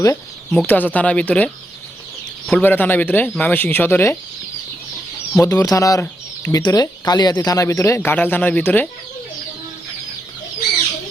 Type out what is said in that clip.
হবে মুক্তাগাছা থানার ভিতরে, ফুলবাড়িয়া থানার ভিতরে, ময়মনসিংহ সদরে, মধুপুর থানার ভিতরে, কালিহাতী থানার ভিতরে, ঘাটাল থানার ভিতরে।